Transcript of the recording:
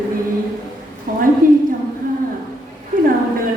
นี้ ขอให้พี่จำภาพที่เราเดิน